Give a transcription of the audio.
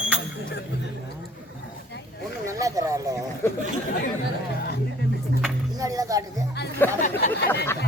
ஒண்ணு நல்லா இருக்கிறாள், பின்னாடி தான் காட்டுது.